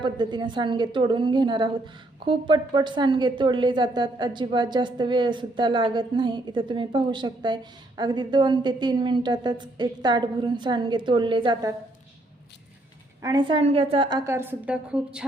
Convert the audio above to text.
पद्धतीने सांडगे तोडून घेणार आहोत. खूप पटपट सांडगे तोडले जातात, अजिबात जास्त वेळसुद्धा लागत नाही. इथं तुम्ही पाहू शकताय, अगदी 2 ते 3 मिनिटातच एक ताट भरून सांडगे तोडले जातात आणि सांडग्याचा आकारसुद्धा खूप छान.